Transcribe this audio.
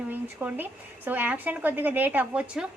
ఊహించుకోండి. So action కొద్దిగా late అవ్వచ్చు.